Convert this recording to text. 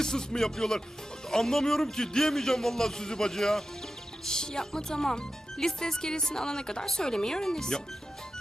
Mı yapıyorlar? Anlamıyorum ki, diyemeyeceğim vallahi Suzi bacı ya. Şş, yapma tamam. Liste tezkeresini alana kadar söylemeyi öğrenirsin. Ya.